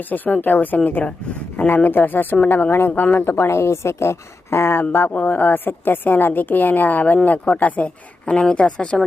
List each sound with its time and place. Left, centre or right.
0.1 s a woman's voice: left
2.9 s a woman's voice: left
3.2 s a woman's voice: left
4.9 s a woman's voice: left
8.2 s a woman's voice: centre